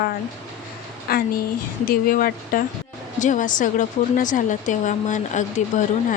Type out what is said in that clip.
आणि दिव्य वाटतं. जेव्हा सगळं पूर्ण झालं तेव्हा मन अगदी भरून आलं.